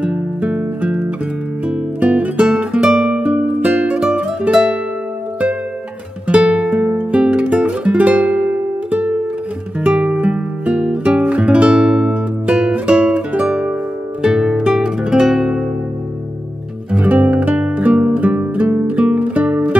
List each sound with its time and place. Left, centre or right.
0.0 s music: centre
6.2 s music: centre
16.9 s music: right